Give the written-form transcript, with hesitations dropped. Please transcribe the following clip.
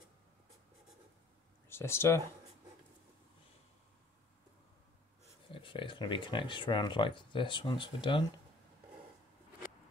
Resistor. Effectively it's going to be connected around like this once we're done.